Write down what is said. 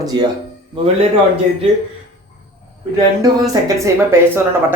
ചെയ്യുക. മുകളിലേക്ക് ഓൺ ചെയ്തിട്ട് 2-3 സെക്കൻഡ്സ് കഴിയുമ്പോൾ പേസ്റ്റ് പറഞ്ഞ ബട്ടൺ.